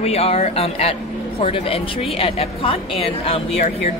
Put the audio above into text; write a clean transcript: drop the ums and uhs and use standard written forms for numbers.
We are at Port of Entry at Epcot, and we are here.